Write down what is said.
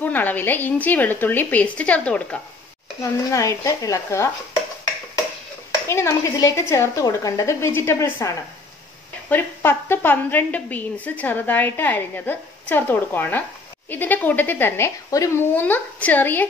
Spoon അളവിൽ ഇഞ്ചി വെളുത്തുള്ളി പേസ്റ്റ് ചേർത്ത് കൊടുക്കാം. നന്നായിട്ട് ഇളക്കുക. ഇനി നമുക്കിതിലേക്ക് ചേർത്ത് കൊടുക്കേണ്ടത് വെജിറ്റബിൾസ് ആണ്. ഒരു 10-12 ബീൻസ് ചെറുതായിട്ട് അരിഞ്ഞത് ചേർത്ത് കൊടുക്കുവാണ്. ഇതിന്റെ കൂട്ടത്തിൽ തന്നെ ഒരു 3 ചെറിയ